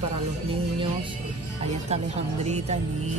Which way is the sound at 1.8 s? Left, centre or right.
Centre.